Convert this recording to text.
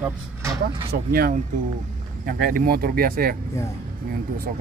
Apa? Soknya untuk yang kayak di motor biasa ya. Ya. Ini untuk sok.